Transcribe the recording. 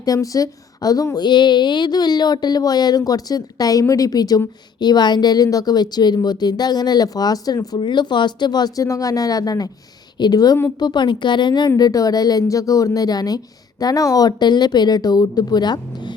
Items അതും ഏത് വലിയ ഹോട്ടലിൽ പോയാലും കുറച്ച് ടൈം പിടിപ്പിച്ചും ഈ വാഴന്റെ ഇലയും ഇതൊക്കെ വെച്ച് വരുമ്പോഴത്തേന്. ഇതങ്ങനെയല്ല, ഫാസ്റ്റാണ്, full fast fast എന്നൊക്കെ പറഞ്ഞാൽ അതാണ്. 20-30 പണിക്കാർ തന്നെ ഉണ്ട് കേട്ടോ ഇവിടെ ലഞ്ചൊക്കെ കൊണ്ടു തരാൻ. ഇതാണ് ഹോട്ടലിന്റെ പേര് കേട്ടോ, ഊട്ടുപുര.